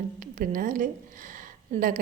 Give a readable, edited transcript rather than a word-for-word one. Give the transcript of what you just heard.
പിന്നെ അതിൽ ഉണ്ടാക്കാൻ.